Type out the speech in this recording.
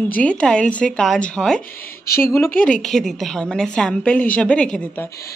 যে টাইলসে কাজ হয় সেগুলোকে রেখে দিতে হয়, মানে স্যাম্পেল হিসাবে রেখে দিতে হয়।